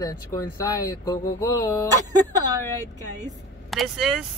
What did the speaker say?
Let's go inside. Go, go, go. Alright, guys. This is